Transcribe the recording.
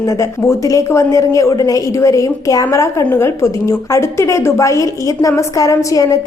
ബൂത്തിലേക്ക് വന്നിറങ്ങിയ ഉടനെ ഇരുവരെയും ക്യാമറ കണ്ണുകൾ പൊതിഞ്ഞു. അടുത്തിടെ ദുബായിൽ ഈദ് നമസ്കാരം ചെയ്യാനെത്തിയ.